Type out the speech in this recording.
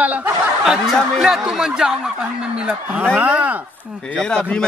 अच्छा, ले तुमन जाओ ना, तहन मैं मिलत हूँ। हाँ। फेर अभी मैं